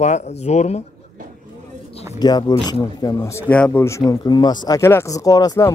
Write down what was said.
Zo'rmi? Gap bo'lishi mumkin emas. Gap bo'lishi mumkin emas. Akalar, qiziqaverasizlar.